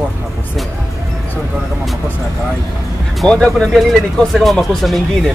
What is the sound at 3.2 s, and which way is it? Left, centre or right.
Music, centre.